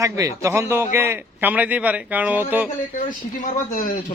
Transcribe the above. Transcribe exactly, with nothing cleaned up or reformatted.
থাকবে তখন তো ওকে কামড়াইতেই পারে, কারণ ও তো খালি একেবারে সিটি মারবা।